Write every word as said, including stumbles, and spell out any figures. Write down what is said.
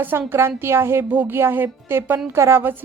संक्रांती आहे, भोगी आहे, ते पण करावंच.